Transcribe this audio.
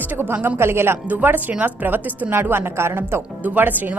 భంగం కలిగేలా దువ్వాడ శ్రీనివాస్ ప్రవర్తిస్తున్నాడు అన్న కారణంతో దువ్వాడ శ్రీనివాస్.